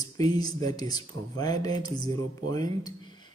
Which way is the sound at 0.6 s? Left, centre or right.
Centre.